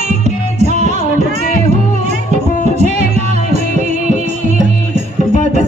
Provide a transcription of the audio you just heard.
के झाम केहू बूझे नहीं।